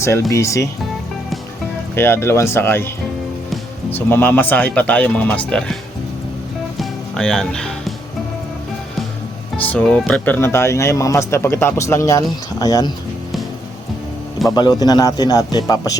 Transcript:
Sa LBC. Kaya dalawang sakay. So mamamasahe pa tayo, mga master. Ayan. So prepare na tayo ngayon, mga master. Pagkatapos lang yan, ayan. Ibabalutin na natin at ipapas.